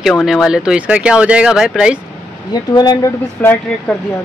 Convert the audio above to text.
के होने वाले। तो इसका क्या हो जाएगा भाई प्राइस? ये 1200 rupees flat rate कर दिया।